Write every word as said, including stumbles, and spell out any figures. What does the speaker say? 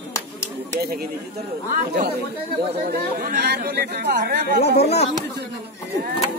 ଧରଲା ଧରଲା।